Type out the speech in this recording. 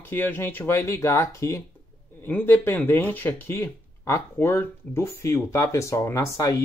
Aqui a gente vai ligar aqui, independente aqui a cor do fio, tá, pessoal? Na saída.